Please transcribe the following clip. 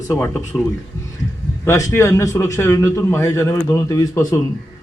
वाटप सुरू होईल. राष्ट्रीय अन्न सुरक्षा योजनेतून माहे जानेवारी 2023पासून.